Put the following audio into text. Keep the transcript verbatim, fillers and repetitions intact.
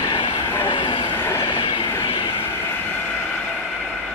(no speech)